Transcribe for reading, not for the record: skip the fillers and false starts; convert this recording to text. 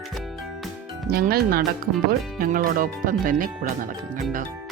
ഞങ്ങൾ നടക്കുമ്പോൾ ഞങ്ങളോടൊപ്പം തന്നെ കുട നടക്കും, കണ്ടോ?